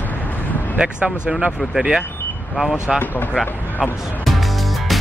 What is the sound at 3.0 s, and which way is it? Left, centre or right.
Speech, left.